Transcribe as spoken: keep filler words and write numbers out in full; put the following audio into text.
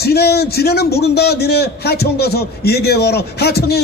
지네, 지네는 모른다. 니네 하청 가서 얘기해봐라. 하청에.